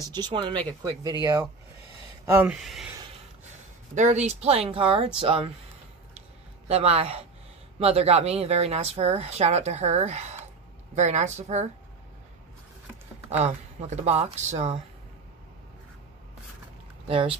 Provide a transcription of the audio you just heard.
Just wanted to make a quick video. There are these playing cards that my mother got me. Very nice of her. Shout out to her. Very nice of her. Look at the box. There's